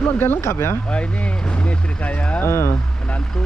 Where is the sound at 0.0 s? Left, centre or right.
Left.